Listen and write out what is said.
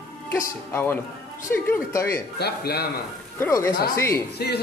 ¿Qué hace? Ah, bueno. Sí, creo que está bien. Está flama. Creo que es así. Sí, es.